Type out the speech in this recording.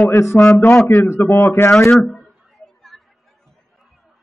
Islam Dawkins, the ball carrier.